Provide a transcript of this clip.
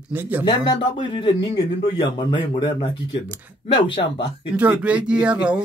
Nejia taa. Neme entaboi toi tening'en nintoki amanaa aing'uraa enaa kikeno. Mee ushamba. Nchoo duo eji iyata.